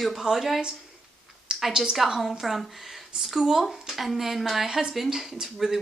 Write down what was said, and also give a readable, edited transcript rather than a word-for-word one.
Do apologize. I just got home from school, and then my husband, it's really